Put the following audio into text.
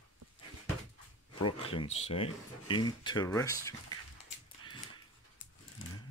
Brooklyn say interesting.